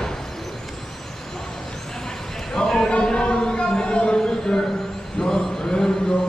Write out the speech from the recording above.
Uh-oh, there we go.